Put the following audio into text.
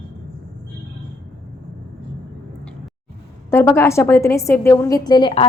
तर बघा अशा पद्धतीने सेप देऊन घेतलेले आहे.